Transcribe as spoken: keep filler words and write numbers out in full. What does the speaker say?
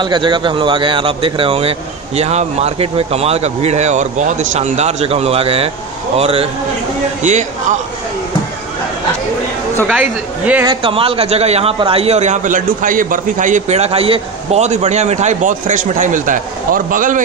का जगह पे हम लोग आ गए हैं और आप देख रहे होंगे यहाँ मार्केट में कमाल का भीड़ है और बहुत ही शानदार जगह हम लोग आ गए हैं। और ये सो गाइज ये है कमाल का जगह, यहाँ पर आइए और यहाँ पे लड्डू खाइए, बर्फी खाइए, पेड़ा खाइए, बहुत ही बढ़िया मिठाई, बहुत फ्रेश मिठाई मिलता है। और बगल में।